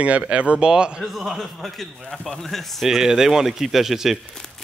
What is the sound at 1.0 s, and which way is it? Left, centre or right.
Speech, centre.